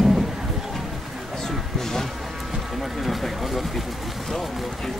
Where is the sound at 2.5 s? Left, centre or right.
Centre.